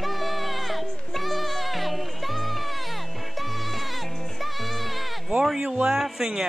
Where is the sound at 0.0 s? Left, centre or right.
Centre.